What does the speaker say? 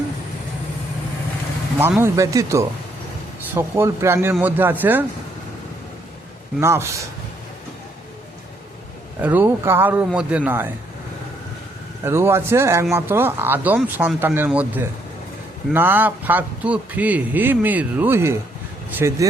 মানুষ ব্যতীত সকল প্রাণীর মধ্যে আছে নাফস, রুহ কাহারুর মধ্যে নাই। রুহ আছে একমাত্র আদম সন্তানের মধ্যে। না ফাকতু ফি হি মি রুহি, সেদিন।